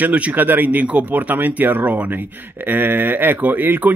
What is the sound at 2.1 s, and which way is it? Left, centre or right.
Speech, right.